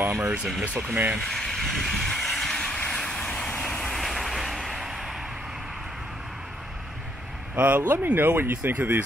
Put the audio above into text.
Bombers and Missile Command. Let me know what you think of these.